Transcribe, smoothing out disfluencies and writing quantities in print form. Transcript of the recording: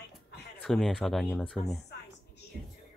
侧面刷干净了，侧面。